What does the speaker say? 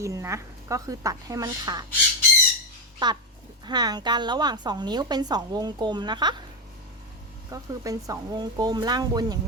นะ ก็คือตัดให้มันขาด ตัดห่างกันระหว่าง 2 นิ้วเป็น 2 วงกลมนะคะ ก็คือเป็น 2 วงกลมล่างบนอย่าง